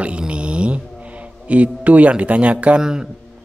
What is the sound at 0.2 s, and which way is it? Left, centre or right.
Mantra, right.